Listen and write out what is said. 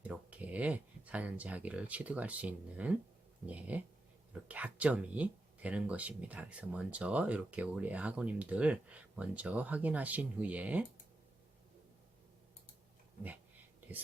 이렇게 4년제 학위를 취득할 수 있는 이렇게 학점이 되는 것입니다. 그래서 먼저 이렇게 우리 학우님들 먼저 확인하신 후에 네, 그래서.